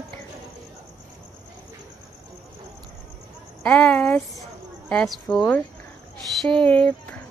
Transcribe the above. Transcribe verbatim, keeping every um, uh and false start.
S, S for sheep.